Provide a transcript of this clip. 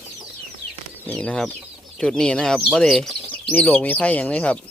นี่นะครับ จุดนี้นะครับบ่ได้มีโรคมีภัยอย่างเลยครับ